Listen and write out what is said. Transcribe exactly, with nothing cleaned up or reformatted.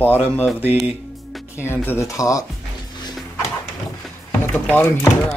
Bottom of the can to the top. At the bottom here,